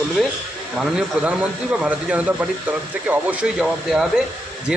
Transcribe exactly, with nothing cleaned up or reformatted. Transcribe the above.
চলবে। মাননীয় প্রধানমন্ত্রী বা ভারতীয় জনতা পার্টির তরফ থেকে অবশ্যই জবাব দেওয়া হবে যে।